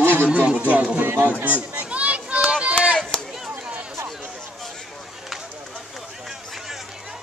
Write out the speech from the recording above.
Wiggins on the tackle for the Knights.